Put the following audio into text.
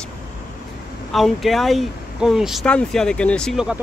Aunque hay constancia de que en el siglo XIV